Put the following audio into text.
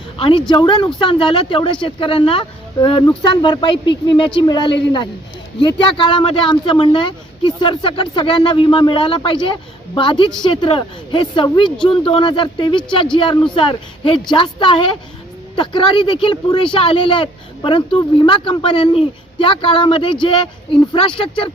आणि जेवढं नुकसान झालं तेवढं शेतकऱ्यांना नुकसान भरपाई पीक विम्याची मिळालेली नाही. येत्या काळामध्ये आमचं म्हणणं आहे की सरसकट सगळ्यांना विमा मिळाला पाहिजे. बाधित क्षेत्र हे 26 जून 2023च्या GRनुसार हे जास्त आहे. तक्रारी देखील पुरेशा आलेल्या आहेत, परंतु विमा कंपन्यांनी त्या काळामध्ये जे इन्फ्रास्ट्रक्चर